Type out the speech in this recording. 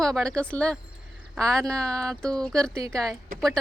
थोबाड कसलं आणि तू करते काय पटत.